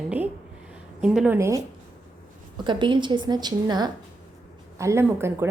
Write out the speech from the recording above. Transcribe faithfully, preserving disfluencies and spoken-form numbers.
ఇందులోనే ఒక పీల్ చేసిన చిన్న అల్లం ముక్కను కూడా.